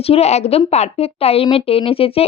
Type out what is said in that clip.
ছিল, একদম পারফেক্ট টাইমে ট্রেন এসেছে।